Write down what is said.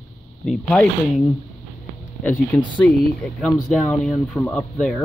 The piping, as you can see, it comes down in from up there.